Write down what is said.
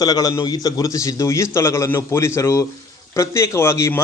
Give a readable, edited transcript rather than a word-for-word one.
ಸ್ಥಳಗಳನ್ನು ಈತ ಗುರುತಿಸಿದ್ದು, ಈ ಸ್ಥಳಗಳನ್ನು ಪೊಲೀಸರು ಪ್ರತ್ಯೇಕವಾಗಿ.